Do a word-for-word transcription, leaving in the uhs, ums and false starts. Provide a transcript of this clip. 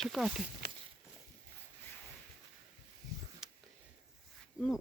Чекати. Ну,